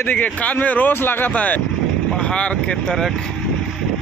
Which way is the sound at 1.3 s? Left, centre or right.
Left.